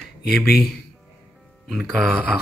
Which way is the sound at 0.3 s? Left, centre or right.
Centre.